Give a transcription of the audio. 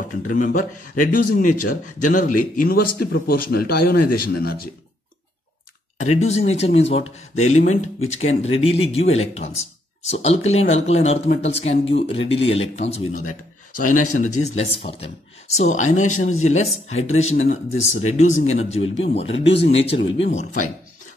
Remember, reducing nature generally inversely proportional to ionization energy. Reducing nature means what? The element which can readily give electrons. So alkali and alkaline earth metals can give readily electrons, we know that. So ionization energy is less for them. So ionization energy less, hydration and this reducing energy will be more, reducing nature will be more. Fine.